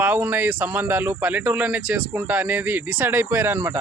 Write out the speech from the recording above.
బాగున్నాయి సంబంధాలు, పల్లెటూరులోనే చేసుకుంటా అనేది డిసైడ్ అయిపోయారు అనమాట.